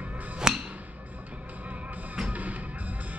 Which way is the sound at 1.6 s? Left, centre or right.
Right.